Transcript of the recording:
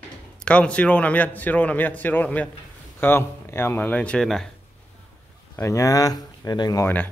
Không, Siro nằm yên, Siro nằm yên, Siro nằm yên. Không, em mà lên trên này. Đây nhá, lên đây ngồi này.